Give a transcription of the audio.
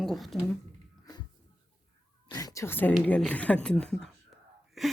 Qorxdum. Çox səliqəli həddindən.